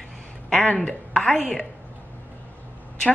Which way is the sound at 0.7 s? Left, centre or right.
Centre.